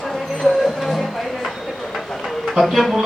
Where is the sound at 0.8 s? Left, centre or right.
Centre.